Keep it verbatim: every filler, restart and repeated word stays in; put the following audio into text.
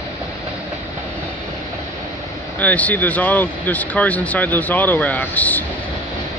I see there's auto, there's cars inside those auto racks.